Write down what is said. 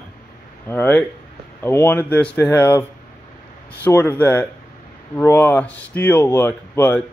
All right, I wanted this to have sort of that raw steel look, but